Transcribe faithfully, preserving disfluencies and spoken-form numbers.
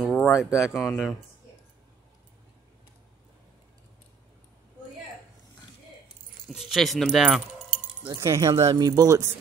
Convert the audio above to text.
Right back on there. It's chasing them down. They can't handle that many bullets.